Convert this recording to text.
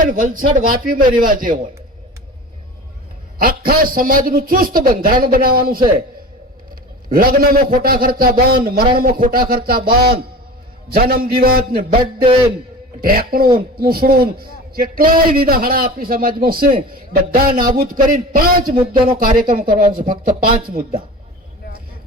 વલસાડ, વાપીમાં રિવાજ એ હોય. આખા સમાજનું ચુસ્ત બંધારણ બનાવવાનું છે. લગ્નમાં ખોટા ખર્ચા બંધ, મરણમાં ખોટા ખર્ચા બંધ, જન્મ દિવસ ને બર્થડે, ઢેકણું, પૂંછડું, કેટલાય વિના હાડા આપણી સમાજમાં છે, બધા નાબૂદ કરીને 5 મુદ્દાનો કાર્યક્રમ કરવાનો છે. ફક્ત 5 મુદ્દા.